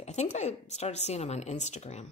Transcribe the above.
I think I started seeing them on Instagram.